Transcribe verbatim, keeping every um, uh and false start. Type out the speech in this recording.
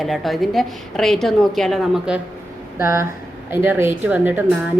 കേട്ടോ. ഇതിന്റെ റേറ്റ് നോക്കിയാലോ നമുക്ക്. ദാ അതിന്റെ റേറ്റ് വന്നിട്ട് നാനൂ.